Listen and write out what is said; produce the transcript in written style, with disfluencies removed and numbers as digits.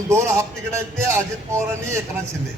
दोन half ticket आहेत ते अजित पवार आणि एकनाथ शिंदे.